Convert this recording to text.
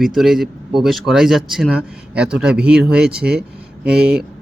ভিতরে প্রবেশ করাই যাচ্ছে না, এতটা ভিড় হয়েছে। এই।